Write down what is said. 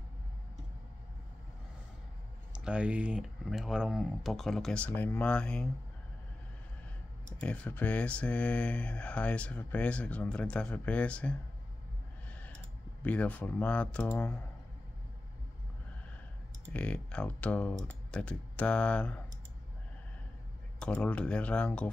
Ahí mejora un poco lo que es la imagen. FPS, high FPS, que son 30 FPS. Video formato, auto detectar, color de rango.